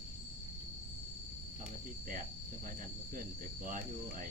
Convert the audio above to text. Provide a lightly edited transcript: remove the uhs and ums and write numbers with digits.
ค่ำวันที่ 8 จังหวะนั้นเมื่อคืนไปขออยู่ไอ้